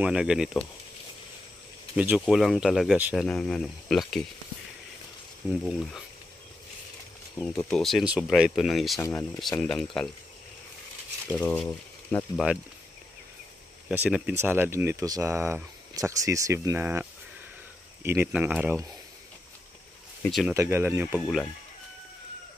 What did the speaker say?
Na ganito. Medyo kulang talaga siya ng laki ng bunga. Kung tutuusin, sobra ito ng isang dangkal. Pero not bad. Kasi napinsala din ito sa successive na init ng araw. Medyo natagalan yung pag-ulan.